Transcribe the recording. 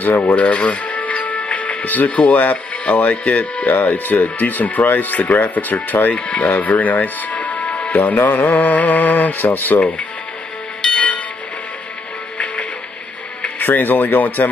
Whatever. This is a cool app. I like it. It's a decent price. The graphics are tight. Very nice. Dun dun dun. Sounds so. Train's only going 10